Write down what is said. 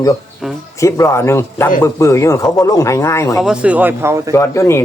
อยู่ 10 ล้อหนึ่งดำปื้อๆอยู่เขาบ่ลงให้ง่ายหน่อย เขาว่าซื้ออ้อยเผาแต่ จอดอยู่นี่